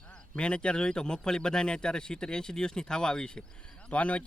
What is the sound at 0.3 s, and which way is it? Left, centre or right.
Speech, left.